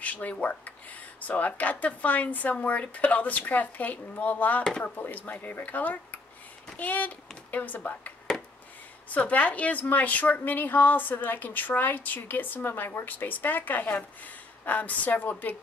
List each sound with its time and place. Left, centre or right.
0.0 s a woman's voice: left
8.3 s a sound: centre
9.1 s a woman's voice: left